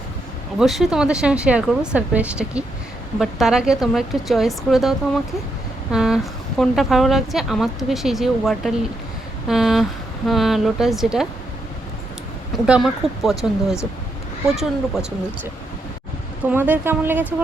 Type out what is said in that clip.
অবশ্যই তোমাদের সঙ্গে শেয়ার করবো সারপ্রাইজটা কী, বাট তার আগে তোমরা একটু চয়েস করে দাও তো আমাকে কোনটা ভালো লাগছে। আমার তো বেশ এই যে ওয়াটার লোটাস যেটা, ওটা আমার খুব পছন্দ হয়েছে, প্রচণ্ড পছন্দ হয়েছে। তোমাদের কেমন লেগেছে?